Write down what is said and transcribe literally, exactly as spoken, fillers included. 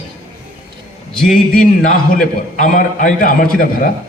যেই দিন না হলে পর আমার, আর এটা আমার চিন্তাধারা।